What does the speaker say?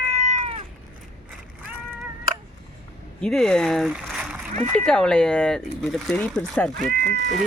இது குட்டி காவலை, இது பெரிய பெருசாக இருக்குது. பெரிய.